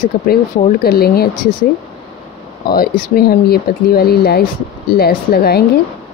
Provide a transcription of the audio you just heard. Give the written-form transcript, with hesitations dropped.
कपड़े को फोल्ड कर लेंगे अच्छे से और इसमें हम ये पतली वाली लेस लगाएंगे।